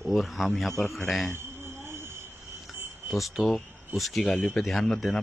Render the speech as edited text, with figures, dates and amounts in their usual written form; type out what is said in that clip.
और हम यहाँ पर खड़े हैं। दोस्तों उसकी गालियों पे ध्यान मत देना।